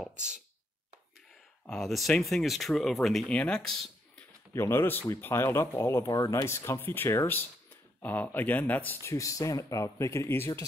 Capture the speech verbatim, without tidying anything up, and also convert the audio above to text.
Uh, the same thing is true over in the annex. You'll notice we piled up all of our nice comfy chairs. Uh, again, that's to san- uh, make it easier to